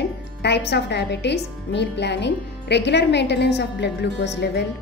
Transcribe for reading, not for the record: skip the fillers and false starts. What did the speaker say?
Types of diabetes, meal planning, regular maintenance of blood glucose level.